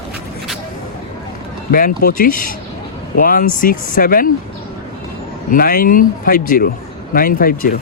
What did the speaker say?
Van 25 167950 950।